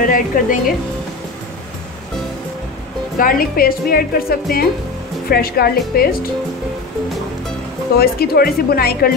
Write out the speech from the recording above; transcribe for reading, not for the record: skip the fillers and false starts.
Add कर देंगे। Garlic paste भी ऐड कर सकते हैं, fresh garlic paste. तो इसकी थोड़ी सी बुनाई कर।